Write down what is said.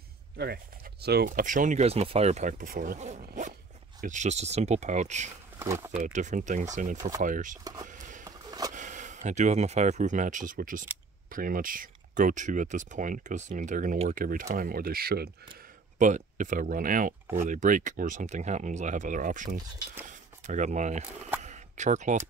Okay, so I've shown you guys my fire pack before. It's just a simple pouch with different things in it for fires. I do have my fireproof matches, which is pretty much go-to at this point, because I mean they're going to work every time, or they should. But if I run out or they break or something happens, I have other options. I got my char cloth.